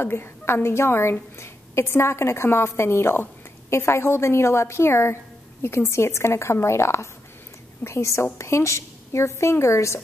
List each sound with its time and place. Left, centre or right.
0.0 s a woman's voice: left